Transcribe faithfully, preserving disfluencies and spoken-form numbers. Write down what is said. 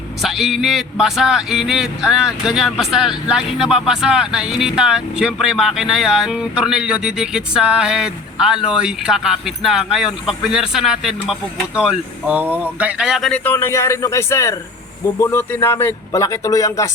Sa init, basa, init, ano, ganyan, basta laging nababasa, nainitan. Siyempre, makina yan. Yung tornilyo didikit sa head, alloy, kakapit na. Ngayon, kapag pinirsa natin, mapuputol. O, kaya, kaya ganito ang nangyari nung kay sir. Bubunutin namin, malaki tuloy ang gas.